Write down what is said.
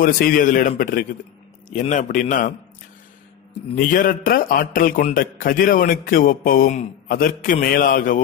ஒரு செய்தி அதில் இடம்பெற்றிருக்குது. என்ன அப்படின்னா, நிகரற்ற ஆற்றல் கொண்ட கதிரவனுக்கு ஒப்பவும் அதற்கு மேலாகவும்.